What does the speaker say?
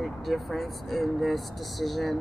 Difference in this decision.